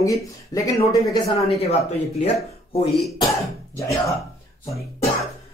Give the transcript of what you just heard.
होंगी, लेकिन नोटिफिकेशन आने के बाद तो ये क्लियर हो ही जाएगा। सॉरी।